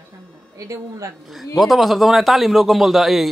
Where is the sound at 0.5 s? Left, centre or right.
Right.